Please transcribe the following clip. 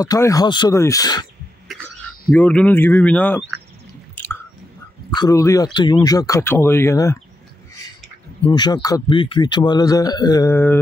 Hatay Hassa'dayız. Gördüğünüz gibi bina kırıldı yattı. Yumuşak kat olayı gene. Yumuşak kat büyük bir ihtimalle de.